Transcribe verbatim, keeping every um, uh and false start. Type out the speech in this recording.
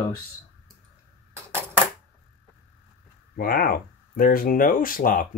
Wow, there's no slop.